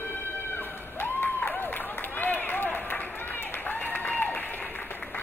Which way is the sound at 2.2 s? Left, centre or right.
Left.